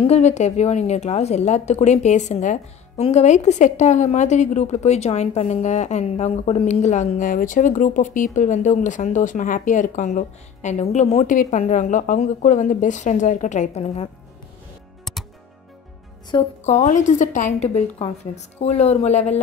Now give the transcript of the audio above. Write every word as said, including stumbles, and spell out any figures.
Mingle with everyone in your class. எல்லாத்துக்கூடயும் பேசுங்க. உங்கள் வைப்க்கு set ஆகிற மாதிரி குரூப்பில் போய் ஜாயின் பண்ணுங்கள் அண்ட் அவங்க கூட மிங்கிள் ஆகுங்க. Whichever group of people வந்து உங்களை சந்தோஷமாக ஹாப்பியாக இருக்காங்களோ அண்ட் உங்களை மோட்டிவேட் பண்ணுறாங்களோ அவங்க கூட வந்து பெஸ்ட் ஃப்ரெண்ட்ஸாக இருக்க ட்ரை பண்ணுங்கள். So college is the time to build confidence. ஸ்கூலில் ஒரு லெவலில்.